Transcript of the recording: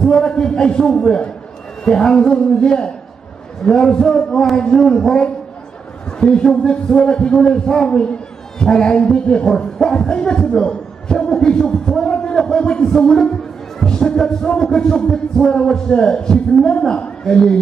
التصويره كيبقى يشوف فيها، كيحنزز مزيان. جرسون واحد جوج اخرين كيشوف ديك التصويره كيقول لي صافي شحال عندي، كيخرج. واحد خايبة تبعو شافو كيشوف التصويره، قال له خويا بغيت نسولك، شتك كتشرب وكتشوف ديك التصويره واش شي فنانة؟ قال لي.